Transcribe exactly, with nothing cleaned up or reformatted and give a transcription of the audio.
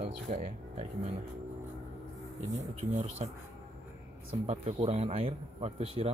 Tahu juga ya kayak gimana. Ini ujungnya rusak, sempat kekurangan air waktu siram.